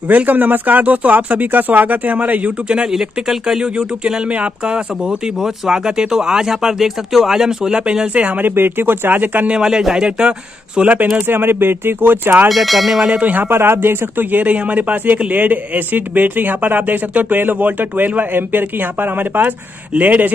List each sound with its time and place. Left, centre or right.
0.1 s speech: right
2.9 s speech: centre
3.7 s speech: right
8.5 s speech: right
9.5 s speech: centre
10.8 s speech: right
12.4 s speech: centre
13.2 s speech: right
13.5 s speech: right